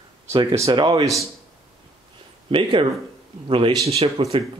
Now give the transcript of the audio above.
So like I said, always make a relationship with the